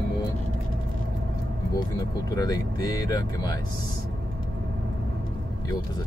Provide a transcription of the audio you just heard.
Bovinocultura leiteira, que mais? E outras.